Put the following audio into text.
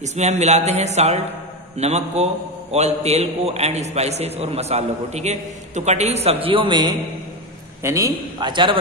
इसमें हम मिलाते हैं साल्ट, नमक को, ऑयल, तेल को, एंड स्पाइसेस और मसालों को, ठीक है। तो कटी हुई सब्जियों में, यानी अचार।